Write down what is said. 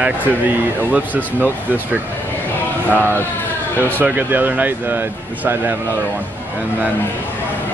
Back to the Ellipsis Milk District. It was so good the other night that I decided to have another one. And then